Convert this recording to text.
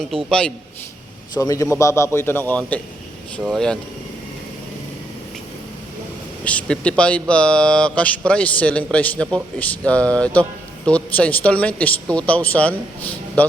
25. So medyo mababa po ito ng konti. So ayan. Is 55 cash price, selling price niya po is ito sa installment is 2,000 down.